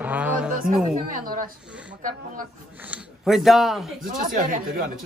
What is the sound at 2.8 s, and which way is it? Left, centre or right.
Speech, centre.